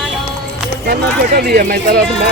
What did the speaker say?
నన్ను ఫోటో తీయమ్మాయి తర్వాత.